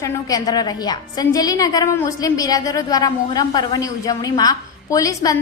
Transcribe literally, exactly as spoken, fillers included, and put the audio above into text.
કેન્દ્ર રહ્યા. સંજેલી નગરમાં મુસ્લિમ બિરાદરો દ્વારા મોહરમ પર્વની ઉજવણીમાં પોલીસ.